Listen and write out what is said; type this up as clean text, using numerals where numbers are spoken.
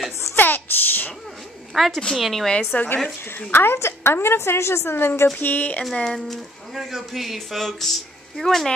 Fetch! I have to pee anyway, so give me. I have to pee. I'm gonna finish this and then go pee, and then. I'm gonna go pee, folks. You're going now?